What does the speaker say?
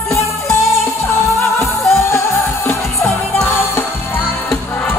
เสียงเพลงของเธอ ช่วยไม่ได้ช่วยไม่ได้